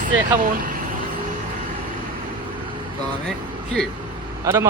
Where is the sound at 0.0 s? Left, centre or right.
Right.